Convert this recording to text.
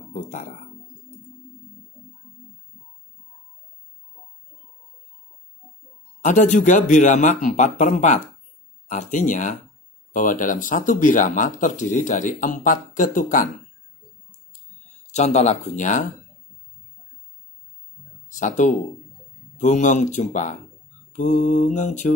Utara. Ada juga birama 4/4. Artinya bahwa dalam satu birama terdiri dari 4 ketukan. Contoh lagunya, 1. Bungong Jumpa. Bungong.